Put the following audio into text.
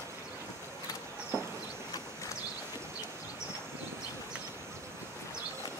(no speech)